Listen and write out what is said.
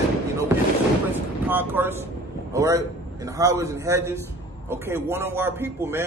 You know, we in the street places, the pancarts, all right, in the highways and hedges. Okay, one of our people, man.